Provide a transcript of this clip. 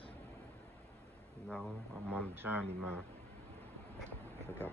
You know, I'm on a journey, man. I got